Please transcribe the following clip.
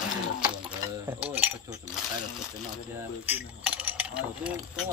Ôi, có chỗ chúng ta là cái nào.